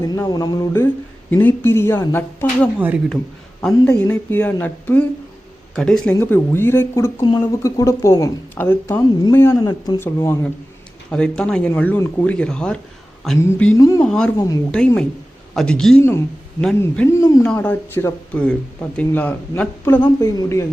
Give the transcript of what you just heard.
என்ன ஆகும்? நம்மளோட இணைப்பிரியா நட்பாக மாறிவிடும். அந்த இணைப்பிரியா நட்பு கடைசியில் எங்கே போய் உயிரை கொடுக்கும் அளவுக்கு கூட போகும். அதைத்தான் உண்மையான நட்புன்னு சொல்லுவாங்க. அதைத்தான் ஐயன் வள்ளுவன் கூறுகிறார், அன்பினும் ஆர்வம் உடைமை அது ஈனும் நண்பென்னும் நாடா சிறப்பு. பார்த்தீங்களா, நட்புல தான் போய் முடியும்.